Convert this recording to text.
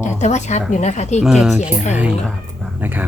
แต่ว่าชัดอยู่นะคะที่แกเขียนให้ ครับ นะครับ